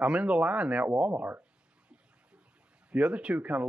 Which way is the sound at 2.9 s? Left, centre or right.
Right.